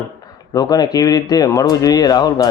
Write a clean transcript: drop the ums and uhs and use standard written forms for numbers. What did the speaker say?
લોકોને કેવી રીતે મળવું જોઈએ: રાહુલ ગાંધી.